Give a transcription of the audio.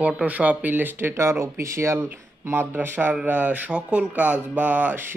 Photoshop, Illustrator, official মাদ্রাসার সকল কাজ বা।